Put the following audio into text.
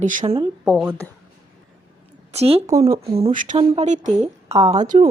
Traditional পদ। যে কোনো অনুষ্ঠান বাড়িতে আজও।